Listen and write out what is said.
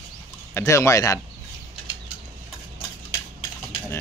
บันเทิงไว้ทัด